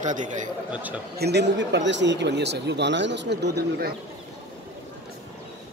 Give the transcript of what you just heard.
हटा दिए गए। अच्छा। हिंदी मूवी परदेश यहीं की बनी है सर। जो गाना है ना उसमें दो दिल मिल रहे हैं।